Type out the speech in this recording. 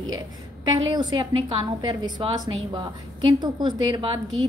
है। पहले उसे अपने कानों पर विश्वास नहीं हुआ, किंतु कुछ देर बाद गीत।